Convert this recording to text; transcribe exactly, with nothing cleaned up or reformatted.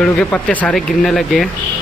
पेड़ों के पत्ते सारे गिरने लगे हैं।